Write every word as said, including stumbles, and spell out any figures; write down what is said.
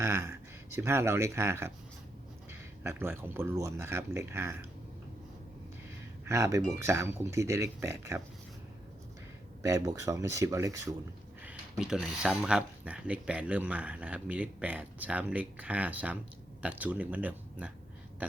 ห้า สิบห้า เราเลขห้าครับ หลักหน่วยของผลรวมนะครับ เลขห้า ห้าไปบวกสามคงที่ได้เลขแปดครับแปดบวกสองเป็นสิบเอาเลขศูนย์ มีตัวไหนซ้ำครับนะเลขแปดเริ่มมานะครับ มีเลขแปดซ้ำเลขห้าซ้ำตัดศูนย์หนึ่งเหมือนเดิมนะตัด